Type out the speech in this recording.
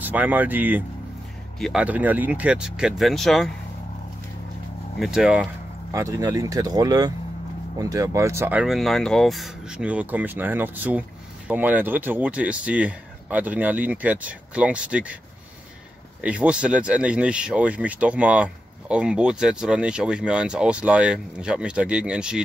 Zweimal die Adrenalin Cat Catventure mit der Adrenalin Cat Rolle und der Balzer Iron Line drauf. Schnüre komme ich nachher noch zu. Und meine dritte Route ist die Adrenalin Cat Klongstick. Ich wusste letztendlich nicht, ob ich mich doch mal auf ein Boot setze oder nicht, ob ich mir eins ausleihe. Ich habe mich dagegen entschieden.